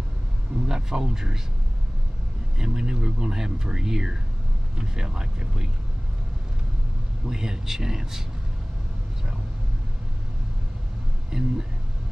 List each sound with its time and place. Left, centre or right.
0.7 s speech: centre
2.6 s speech: centre
7.2 s speech: centre
11.2 s speech: centre